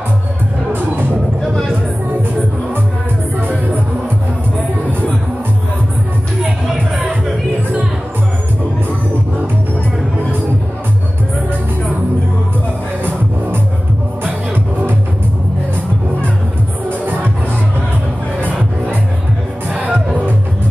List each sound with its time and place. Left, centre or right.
3.3 s music: right
17.0 s music: right
19.7 s music: right